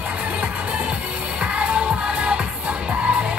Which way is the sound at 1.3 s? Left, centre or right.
Right.